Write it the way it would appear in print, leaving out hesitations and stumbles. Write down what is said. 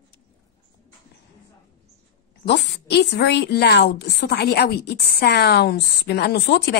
بص، it's very loud، الصوت عالي قوي. It sounds، بما انه صوت يبقى.